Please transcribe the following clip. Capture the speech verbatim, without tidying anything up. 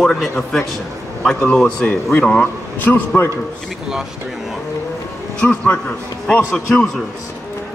Inordinate affection, like the Lord said. Read on. Truce breakers. Give me Colossians three and one. Truce breakers, false accusers.